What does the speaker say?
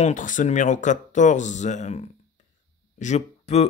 Contre ce numéro 14, je peux.